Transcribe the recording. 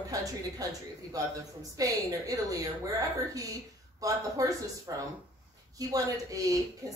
Country to country. If he bought them from Spain or Italy or wherever he bought the horses from, he wanted a